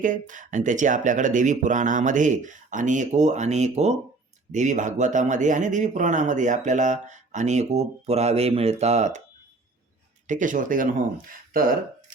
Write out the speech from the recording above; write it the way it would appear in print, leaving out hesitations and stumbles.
आहे. आणि त्याची आपल्याकडे देवी पुराणामध्ये अनेको अनेको, देवी भागवतामध्ये आणि देवी पुराणामध्ये आपल्याला अनेको पुरावे मिळतात. ठीक आहे श्रोतेगण हो. तर.